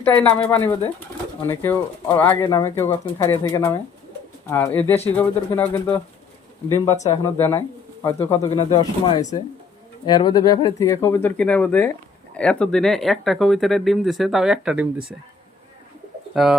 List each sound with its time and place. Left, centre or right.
0.0 s speech: centre
6.9 s speech: left
7.3 s speech: centre
16.3 s speech: centre